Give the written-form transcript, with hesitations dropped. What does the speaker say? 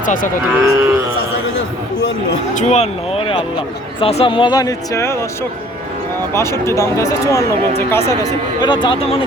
চাচা কত বলছে? 54। ওরে আল্লাহ, চাচা মজা নিচ্ছে দর্শক। 62 দাম চাইছে, 54 বলছে, কাছাকাছি। এটা যাতে মানে।